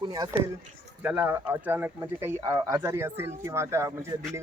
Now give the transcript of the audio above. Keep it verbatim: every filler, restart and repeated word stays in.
कुणी असेल ज्याला अचानक म्हणजे काही आ- आजारी असेल किंवा त्या म्हणजे डिलिव्हरी.